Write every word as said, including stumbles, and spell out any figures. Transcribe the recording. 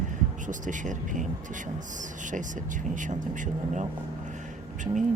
szóstego sierpień tysiąc sześćset dziewięćdziesiątym siódmym roku przemienił.